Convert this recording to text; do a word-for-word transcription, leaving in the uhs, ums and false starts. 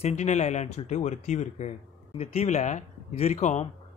Sentinel island சொல்லிட்டு ஒரு தீவு இருக்குது. இந்த தீவில் இது வரைக்கும்.